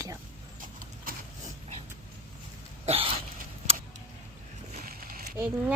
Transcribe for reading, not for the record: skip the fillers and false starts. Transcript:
എങ്ങനെ?